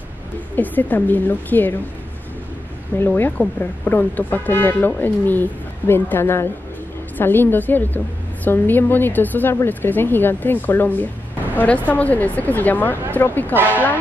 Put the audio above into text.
Este también lo quiero. Me lo voy a comprar pronto para tenerlo en mi ventanal. Está lindo, ¿cierto? Son bien bonitos estos árboles, crecen gigantes en Colombia. Ahora estamos en este que se llama Tropical Plant.